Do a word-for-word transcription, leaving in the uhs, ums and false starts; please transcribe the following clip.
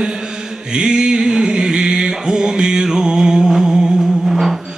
i umiru.